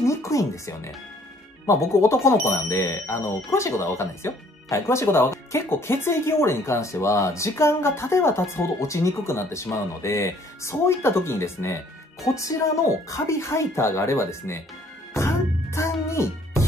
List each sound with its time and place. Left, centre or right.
0.0 s speech: left
15.1 s music: left